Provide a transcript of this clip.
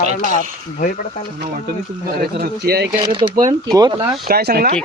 ते आहे काय रे तो पण? कोण काय सांगणार?